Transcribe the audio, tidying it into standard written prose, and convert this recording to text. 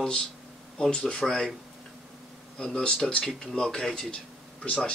Onto the frame, and those studs keep them located precisely.